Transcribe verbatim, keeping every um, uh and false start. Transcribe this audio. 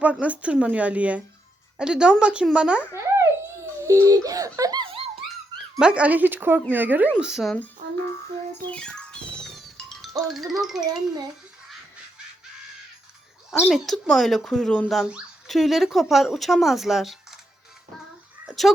Bak nasıl tırmanıyor Ali'ye. Ali dön bakayım bana. Bak Ali hiç korkmuyor, görüyor musun? Anne. Omzuma koy anne. Ahmet tutma öyle kuyruğundan. Tüyleri kopar, uçamazlar. Çok.